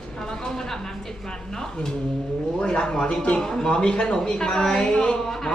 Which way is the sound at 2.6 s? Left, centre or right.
Centre.